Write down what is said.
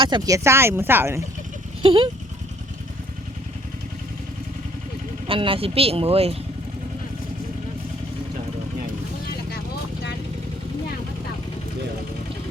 เอาสำเกียรติทรายมื้อเช้านี่ อันน่ะสิปิ้งบ่เว้ย จ่าดอกใหญ่ เมื่อแล้วก็โฮมกัน ย่างมาตับ